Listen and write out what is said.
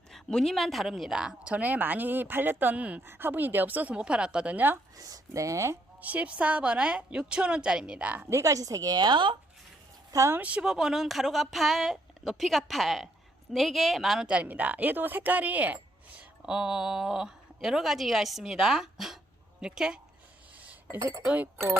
무늬만 다릅니다. 전에 많이 팔렸던 화분인데 없어서 못 팔았거든요. 네, 14번에 6,000원짜리입니다. 네 가지 색이에요. 다음 15번은 가로가 8, 높이가 8, 4개 만원짜리입니다. 얘도 색깔이 여러 가지가 있습니다. 이렇게 이 색도 있고.